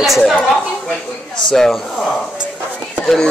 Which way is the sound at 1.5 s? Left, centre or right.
Centre.